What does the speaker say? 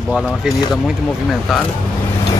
Bola, uma avenida muito movimentada.